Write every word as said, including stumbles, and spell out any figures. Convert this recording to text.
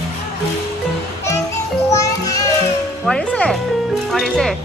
What is it? What is it?